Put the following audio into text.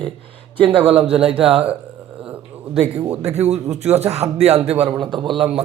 চিন্তা করলাম যে না, এটা দেখি দেখি উঁচু আছে, হাত দিয়ে আনতে পারবো না। তো বললাম।